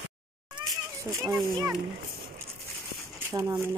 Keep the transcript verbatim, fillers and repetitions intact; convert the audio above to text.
So, ayun. Sa namin.